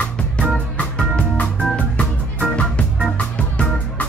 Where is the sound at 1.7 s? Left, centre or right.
Left.